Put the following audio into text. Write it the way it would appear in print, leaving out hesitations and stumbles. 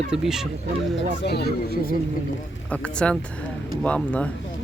Більше акцент вам на.